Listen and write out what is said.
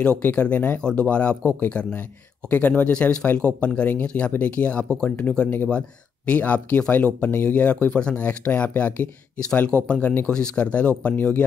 फिर ओके कर देना है और दोबारा आपको ओके करना है। ओके करने के बाद जैसे आप इस फाइल को ओपन करेंगे तो यहाँ पे देखिए आपको कंटिन्यू करने के बाद भी आपकी ये फाइल ओपन नहीं होगी। अगर कोई पर्सन एक्स्ट्रा यहाँ पे आके इस फाइल को ओपन करने की कोशिश करता है तो ओपन नहीं होगी।